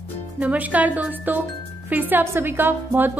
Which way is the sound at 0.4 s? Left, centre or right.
Centre.